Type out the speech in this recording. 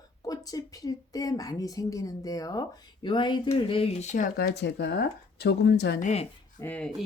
꽃이 필 때 많이 생기는데요. 이 아이들 레위시아가 제가 조금 전에 이